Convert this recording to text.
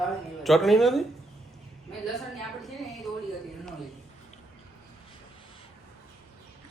ચટણી નથી. મેં લસણની આપણી છે ને એ ઓલી હતી, ન લીધી.